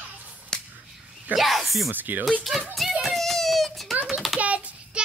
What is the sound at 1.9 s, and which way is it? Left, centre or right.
Speech, right.